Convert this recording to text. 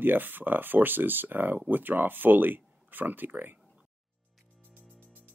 ENDF forces withdraw fully from Tigray.